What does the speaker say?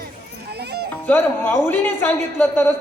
जर माऊलीने सांगितलं तरच.